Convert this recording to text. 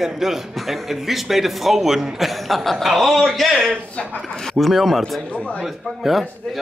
En het liefst bij de vrouwen. Oh yes! Hoe is het met jou, Mart? Ja?